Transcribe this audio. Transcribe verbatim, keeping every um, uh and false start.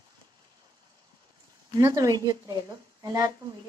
ഇന്നത്തെ വീഡിയോ ഇത്രയേ ഉള്ളൂ. എല്ലാവർക്കും വീഡിയോ.